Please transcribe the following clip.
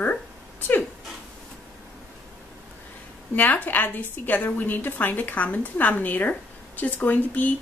2. Now to add these together, we need to find a common denominator, which is going to be